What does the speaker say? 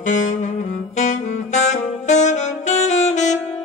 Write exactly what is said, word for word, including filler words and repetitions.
(no speech)